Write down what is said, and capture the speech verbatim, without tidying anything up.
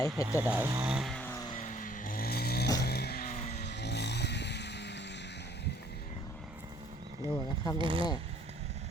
เฮ็ดจะได้ ดูนะคะแม่แม่